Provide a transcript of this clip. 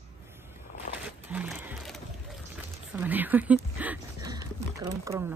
Ay. Sa man Krong-krong.